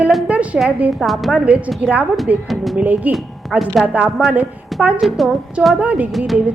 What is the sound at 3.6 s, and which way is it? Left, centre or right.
Speech, centre.